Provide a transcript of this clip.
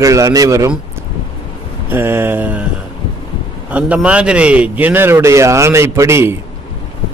அனைவரும் அந்த மாதிரி ஜினருடைய ஆணைப்படி.